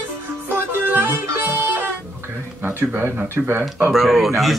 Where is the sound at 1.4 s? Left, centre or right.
Right.